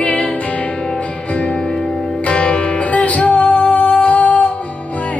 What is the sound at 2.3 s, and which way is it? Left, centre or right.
Music, left.